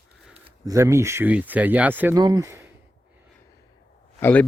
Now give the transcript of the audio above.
Заміщується ясеном, але